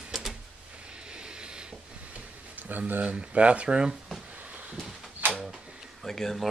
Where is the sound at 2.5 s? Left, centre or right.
Right; by 3.9 s centre.